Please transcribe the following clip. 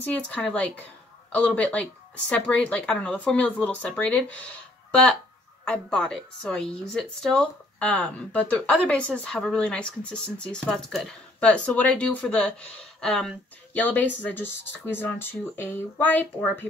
It's kind of like a little bit like separate, like I don't know, the formula is a little separated, but I bought it, so I use it still. But the other bases have a really nice consistency, so that's good. But so what I do for the yellow base is I just squeeze it onto a wipe or a paper.